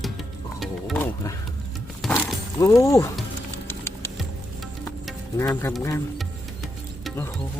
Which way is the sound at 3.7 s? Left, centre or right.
Centre.